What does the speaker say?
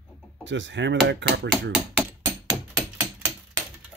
Just hammer that copper through.